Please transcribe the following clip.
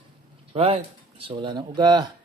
Right. So wala nang uga.